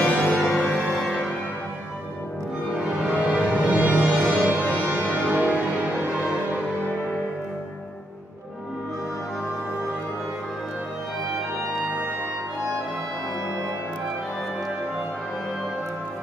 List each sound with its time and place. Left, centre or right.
0.0 s music: left
2.8 s music: right
5.9 s music: right